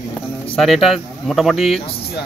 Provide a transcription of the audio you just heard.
Sir, এটা মোটামুটি।